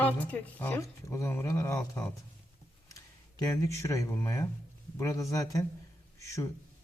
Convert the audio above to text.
6 kök 2. 6. O zaman buralar 6 6. Geldik şurayı bulmaya. Burada zaten şu.